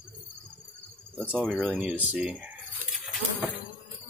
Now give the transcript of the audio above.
That's all we really need to see.